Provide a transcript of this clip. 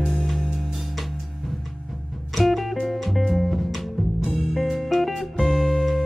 (no speech)